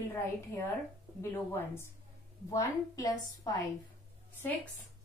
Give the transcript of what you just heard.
We'll write here below ones. 1 plus 5, 6.